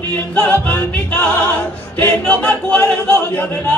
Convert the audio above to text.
Viendo a palpitar, que no me acuerdo ya de nada.